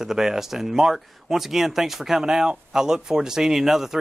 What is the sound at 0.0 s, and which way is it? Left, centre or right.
Speech, centre.